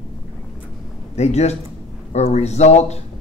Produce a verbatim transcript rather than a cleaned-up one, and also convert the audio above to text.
They just are a result.